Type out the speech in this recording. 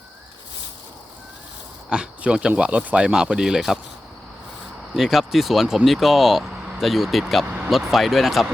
อ่ะช่วงจังหวะรถไฟมาพอดีเลยครับ นี่ครับที่สวนผมนี่ก็จะอยู่ติดกับรถไฟด้วยนะครับ